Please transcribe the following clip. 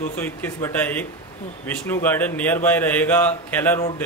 221/1 Vishnu garden near by रहेगा, खैला road.